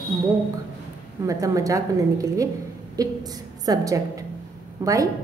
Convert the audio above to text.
Mock मतलब मजाक बनाने के लिए, it's subject. Why?